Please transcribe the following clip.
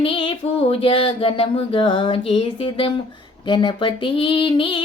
నీ పూజ ఘనముగా చేసెదము, గణపతి నీ.